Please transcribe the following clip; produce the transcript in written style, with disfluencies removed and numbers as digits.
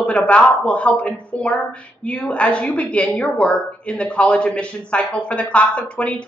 Bit about will help inform you as you begin your work in the college admission cycle for the class of 2020.